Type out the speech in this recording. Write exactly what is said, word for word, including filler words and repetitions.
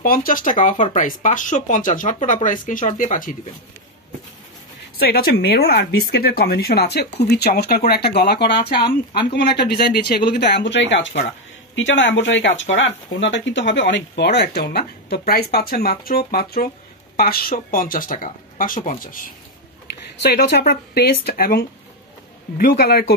পঞ্চাশ টাকা offer price, পাঁচশো পঞ্চাশ। ঝটপট আপনারা স্ক্রিনশট দিয়ে পাঠিয়ে দিবেন। সো এটা হচ্ছে মেরুন আর বিস্কেটের কম্বিনেশন আছে, খুবই চমৎকার করে একটা গলা করা আছে, আনকমন একটা ডিজাইন দিয়েছে। এগুলো কিন্তু এমব্রয়ডারি কাজ করা, পিটানো এমব্রয়ডারি কাজ করা। আর ওড়নাটা কিন্তু হবে অনেক বড় একটা ওড়না। তো প্রাইস পাচ্ছেন মাত্র মাত্র পাঁচশো পঞ্চাশ টাকা, পাঁচশো পঞ্চাশ। সো এটা হচ্ছে আপনার পেস্ট এবং ব্লু কালার।